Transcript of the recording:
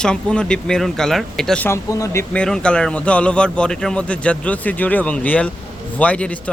সম্পূর্ণ deep maroon colour, এটা সম্পূর্ণ ডিপ মেরুন কালারের মধ্যে অল ওভার বডিটার মধ্যে জারদৌসি জরি এবং রিয়েল হোয়াইটের।